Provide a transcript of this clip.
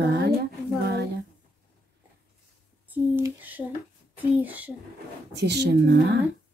Галя, Валя. Тише, тише. Тишина.